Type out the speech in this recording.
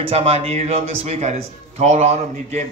Every time I needed him this week, I just called on him and he gave.